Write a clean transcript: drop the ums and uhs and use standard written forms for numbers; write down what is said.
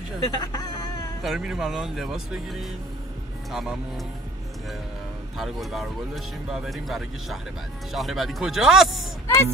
داریم می‌ریم الان لباس بگیریم، هممون تر گل بر گل بشیم و بریم برای شهر بعدی. شهر بعدی کجاست؟